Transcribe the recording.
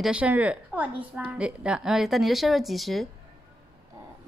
你的生日？ What this one? 你的生日几时？